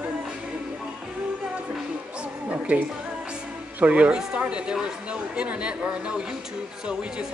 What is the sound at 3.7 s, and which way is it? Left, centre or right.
Speech, right.